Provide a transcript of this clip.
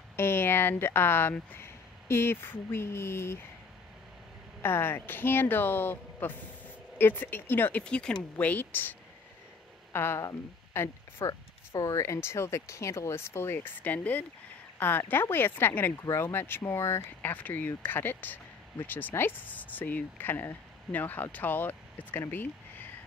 And if we candle, it's, you know, if you can wait and for until the candle is fully extended, that way it's not going to grow much more after you cut it, which is nice. So you kind of know how tall it's going to be.